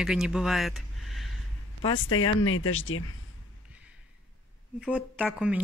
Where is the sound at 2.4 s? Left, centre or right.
Left.